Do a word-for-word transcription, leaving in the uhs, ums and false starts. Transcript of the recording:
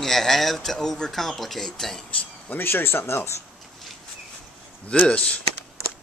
You have to overcomplicate things. Let me show you something else. This.